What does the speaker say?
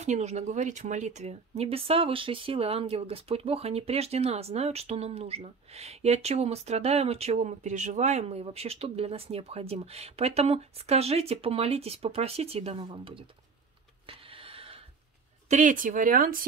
Не нужно говорить в молитве. Небеса, высшие силы, ангелы, Господь Бог, они прежде нас знают, что нам нужно. И от чего мы страдаем, от чего мы переживаем, и вообще что для нас необходимо. Поэтому скажите, помолитесь, попросите, и дано вам будет. Третий вариант.